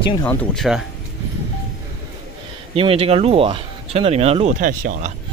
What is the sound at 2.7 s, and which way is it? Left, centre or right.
Speech, right.